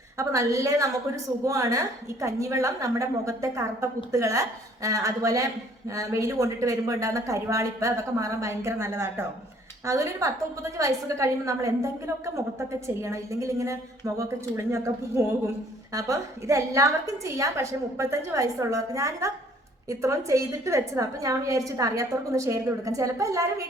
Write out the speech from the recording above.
അപ്പൊ നല്ല നമുക്കൊരു സുഖമാണ് ഈ കഞ്ഞിവെള്ളം. നമ്മുടെ മുഖത്തെ കറുത്ത കുത്തുകള്, അതുപോലെ വെയിൽ കൊണ്ടിട്ട് വരുമ്പോൾ ഉണ്ടാകുന്ന കരിവാളിപ്പ്, അതൊക്കെ മാറാൻ ഭയങ്കര നല്ലതാട്ടോ. അതുപോലെ ഒരു 10-35 വയസ്സൊക്കെ കഴിയുമ്പോൾ നമ്മൾ എന്തെങ്കിലുമൊക്കെ മുഖത്തൊക്കെ ചെയ്യണം, ഇല്ലെങ്കിൽ ഇങ്ങനെ മുഖമൊക്കെ ചുളിഞ്ഞൊക്കെ പോകും. അപ്പം ഇതെല്ലാവർക്കും ചെയ്യാം, പക്ഷെ 35 വയസ്സുള്ളവർക്ക് ഞാനിതാ ഇത്രയും ചെയ്തിട്ട് വെച്ചതാ. അപ്പൊ ഞാൻ വിചാരിച്ചിട്ട് അറിയാത്തവർക്കൊന്ന് ഷെയർ ചെയ്ത് കൊടുക്കാം. ചിലപ്പോൾ എല്ലാവരും.